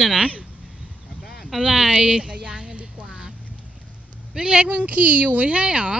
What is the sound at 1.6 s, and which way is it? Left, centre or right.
Speech, centre.